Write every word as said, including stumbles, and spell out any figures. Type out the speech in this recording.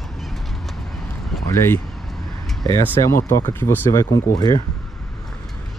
Olha aí. Essa é a motoca que você vai concorrer.